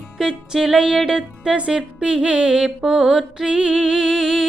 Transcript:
சிலையெடுத்த சிற்பியே போற்றி.